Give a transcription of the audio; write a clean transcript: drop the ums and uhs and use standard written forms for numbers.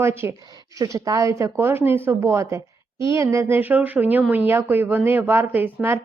Що читаються кожної суботи, і, не знайшовши в ньому ніякої вини, вартої смерти.